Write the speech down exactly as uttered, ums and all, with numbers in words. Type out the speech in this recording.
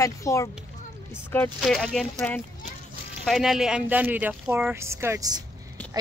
Had four skirts here again, friend. Finally, I'm done with the four skirts.